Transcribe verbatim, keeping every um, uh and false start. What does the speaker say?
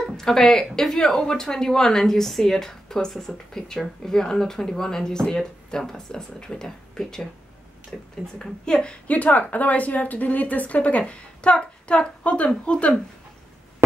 Okay, if you're over twenty-one and you see it, post us a picture. If you're under twenty-one and you see it, don't post us a Twitter picture. Instagram. Here, you talk, otherwise you have to delete this clip again. Talk, talk, hold them, hold them.